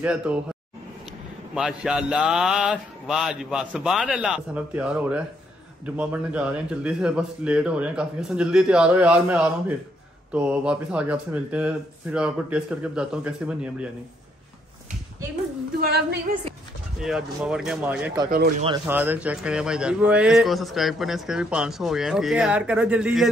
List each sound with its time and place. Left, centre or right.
0.0 s a man's voice: centre
1.5 s a man's voice: centre
15.8 s female singing: right
17.0 s a man's voice: centre
18.3 s female singing: right
18.7 s a man's voice: centre